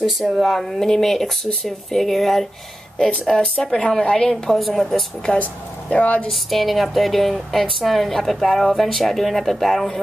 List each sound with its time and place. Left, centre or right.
0.0 s speech: centre
0.4 s a woman's voice: centre
4.6 s a woman's voice: centre
4.9 s a woman's voice: centre
5.4 s speech: left
6.3 s a woman's voice: centre